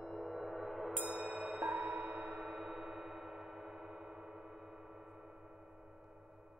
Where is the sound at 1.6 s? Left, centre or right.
Right.